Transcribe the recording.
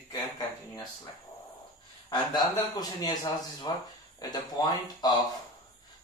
And continuous line. And the another question he has asked is what? At the point of